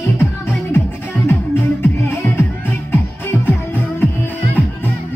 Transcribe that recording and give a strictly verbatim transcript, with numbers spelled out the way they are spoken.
बावन गज का दामन पैर पटक चलूंगी।